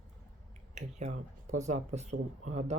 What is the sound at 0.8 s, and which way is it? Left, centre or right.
Speech, right.